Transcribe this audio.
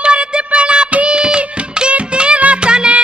मर्दपणा भी के तेरा तने।